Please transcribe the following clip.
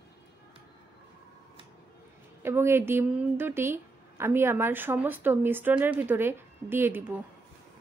এবং এই ডিম দুটি আমি আমার সমস্ত মিশ্রণের ভিতরে দিয়ে দিব।